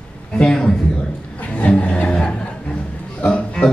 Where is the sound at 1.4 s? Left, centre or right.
Left.